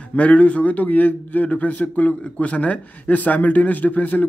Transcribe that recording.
में रिड्यूस हो गई। तो ये जो डिफरेंशियल इक्वेशन है ये साइमल्टेनियस डिफरेंशियल।